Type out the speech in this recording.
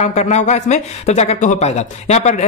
काम करना होगा इसमें, तब जाकर के हो पाएगा। यहाँ पर।